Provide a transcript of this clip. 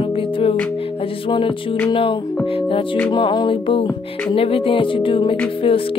Be through. I just wanted you to know that you my only boo, and everything that you do make me feel scared.